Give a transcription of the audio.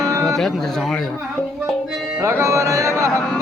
ಇವತ್ತು ಹೇಳ್ತೀನಿ. ರಘುವರಯ.